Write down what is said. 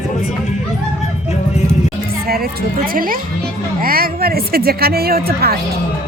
স্যারের ছোট ছেলে একবার এসে যেখানেই হচ্ছে ফার্স্ট।